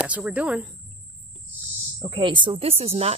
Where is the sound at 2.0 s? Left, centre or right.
Centre.